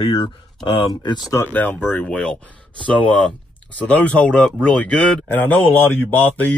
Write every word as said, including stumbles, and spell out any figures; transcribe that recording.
Here, um, it's stuck down very well. So, uh, so those hold up really good. And I know a lot of you bought these.